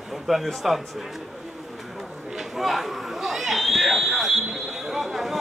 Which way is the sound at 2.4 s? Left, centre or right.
Centre.